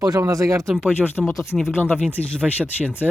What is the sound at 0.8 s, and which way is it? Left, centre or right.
Speech, centre.